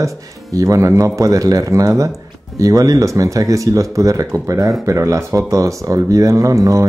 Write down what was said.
Y bueno, no puedes leer nada. Igual y los mensajes sí los pude recuperar, pero las fotos, olvídenlo, no.